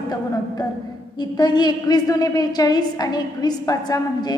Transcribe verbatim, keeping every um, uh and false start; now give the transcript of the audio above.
गुणोत्तर. इथंही एकवीस दोन्ही बेचाळीस आणि एकवीस पाचा म्हणजे.